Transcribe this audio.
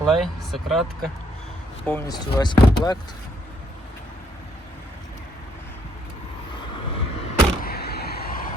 Клей, секретка, повністю весь комплект.